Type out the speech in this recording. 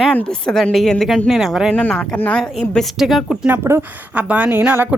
అనిపిస్తుందండి. ఎందుకంటే నేను ఎవరైనా నాకన్నా బెస్ట్గా కుట్టినప్పుడు అబ్బా నేను అలా.